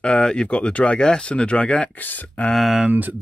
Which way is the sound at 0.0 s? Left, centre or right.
Left.